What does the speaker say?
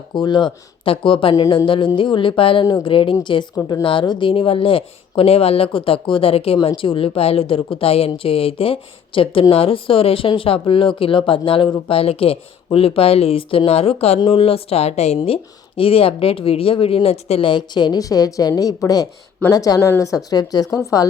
తక్కువలో తక్కువ 1200 ఉంది. ఉల్లిపాయలను గ్రేడింగ్ చేసుకుంటున్నారు. దీనివల్లే కొనే వాళ్లకు తక్కువ ధరకే మంచి ఉల్లిపాయలు దొరుకుతాయి అని అయితే చెప్తున్నారు. సో రేషన్ షాపుల్లో కిలో 14 రూపాయలకే ఉల్లిపాయలు ఇస్తున్నారు. కర్నూలులో స్టార్ట్ అయింది ఇది update video. Video నచ్చితే లైక్ చేయండి, షేర్ చేయండి. ఇప్పుడే మన ఛానల్ను సబ్స్క్రైబ్ చేసుకొని ఫాలో.